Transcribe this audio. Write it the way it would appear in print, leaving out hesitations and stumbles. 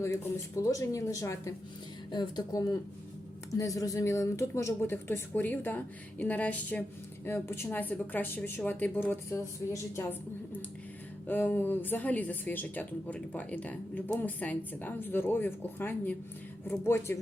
В якомусь положенні лежати, в такому незрозумілому. Тут може бути хтось хворів, да, і нарешті починає себе краще відчувати і боротися за своє життя. Взагалі за своє життя тут боротьба йде, в будь-якому сенсі, да, в здоров'ї, в коханні, в роботі.